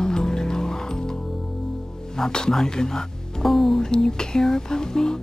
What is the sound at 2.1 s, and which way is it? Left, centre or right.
Speech, centre.